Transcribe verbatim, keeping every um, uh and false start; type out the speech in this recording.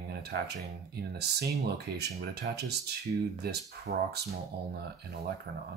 And attaching in the same location, but attaches to this proximal ulna and olecranon.